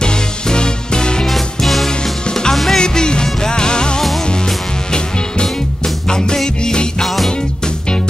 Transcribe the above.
I may be down, I may be out.